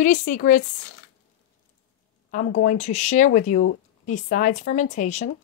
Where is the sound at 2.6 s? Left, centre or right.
Left.